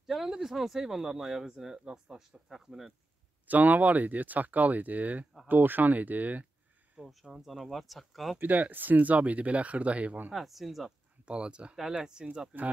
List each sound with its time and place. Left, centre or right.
0.0 s speech: centre
3.4 s speech: right
7.1 s speech: centre
8.4 s speech: right
10.3 s speech: centre
11.2 s speech: centre